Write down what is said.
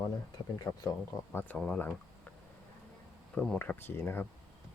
นะ ถ้าเป็นขับ 2 ก็วัด 2 ล้อหลัง เพิ่มโหมดขับขี่นะครับ